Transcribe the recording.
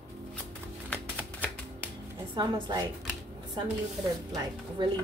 It's almost like some of you could have like really